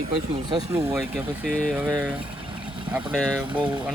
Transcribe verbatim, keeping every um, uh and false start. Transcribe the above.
પશુ સસલું હોય કે પછી હવે આપણે બહુ.